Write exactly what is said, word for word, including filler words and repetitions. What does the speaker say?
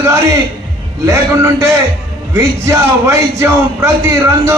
కానీ లేకుండుంటే విద్య, వైద్యం, ప్రతి రంగం.